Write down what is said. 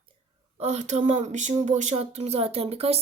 Ah tamam, işimi boşalttım zaten. Birkaç